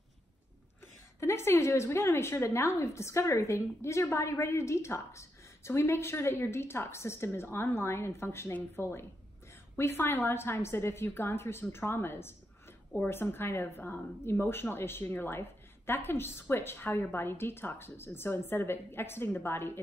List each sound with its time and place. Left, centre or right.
1.2 s a woman's voice: left